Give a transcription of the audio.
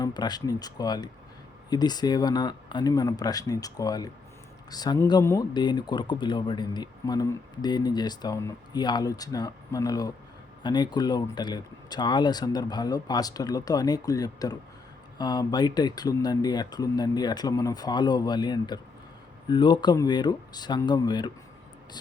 ప్రశ్నించుకోవాలి. ఇది సేవనా అని మనం ప్రశ్నించుకోవాలి. సంఘము దేని కొరకు పిలువబడింది, మనం దేన్ని చేస్తూ ఉన్నాం? ఈ ఆలోచన మనలో అనేకుల్లో ఉండలేదు. చాలా సందర్భాల్లో పాస్టర్లతో అనేకులు చెప్తారు, బయట ఇట్లుందండి, అట్లుందండి, అట్లా మనం ఫాలో అవ్వాలి అంటారు. లోకం వేరు, సంఘం వేరు.